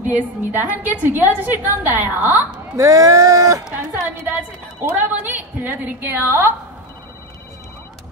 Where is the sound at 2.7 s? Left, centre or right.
Right.